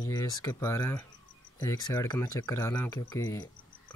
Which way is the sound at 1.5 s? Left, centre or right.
Centre.